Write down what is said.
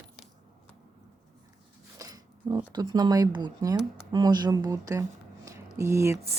Ну, тут на майбутнє може бути. І